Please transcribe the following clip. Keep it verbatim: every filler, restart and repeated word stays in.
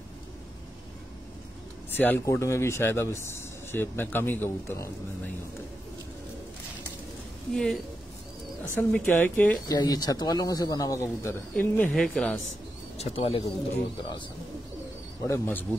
सियालकोट में भी शायद अब इस शेप में कम ही कबूतर नहीं होते। ये असल में क्या है कि क्या ये छत वालों में से बना हुआ कबूतर है? इनमें है क्रॉस, छत वाले कबूतर का क्रॉस है, बड़े मजबूत।